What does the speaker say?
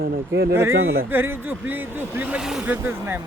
नाही, केलेलं चांगलं आहे. घरी झोपली झोपली म्हणजे उठतच नाही.